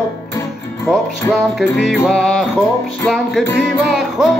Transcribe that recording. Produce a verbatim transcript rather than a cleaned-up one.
Хоп, шклянка пива, хоп, шклянка пива, хоп.